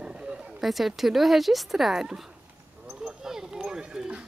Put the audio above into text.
Vai ser tudo registrado.